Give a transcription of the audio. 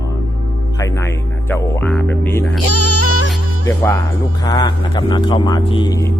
ภายในนะจะโออาแบบนี้นะฮะ เรียกว่าลูกค้านะครับนะเข้ามาที่